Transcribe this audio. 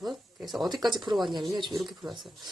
그래서 어디까지 풀어왔냐면요. 지금 이렇게 풀어왔어요.